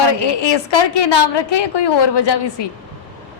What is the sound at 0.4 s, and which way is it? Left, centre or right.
A woman's voice, left.